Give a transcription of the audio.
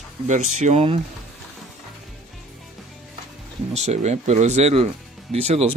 Versión, no se ve, pero es del, dice